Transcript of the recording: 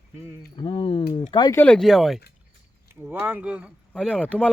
काय केलं जेवाय? वांग. आल्या का तुम्हाला?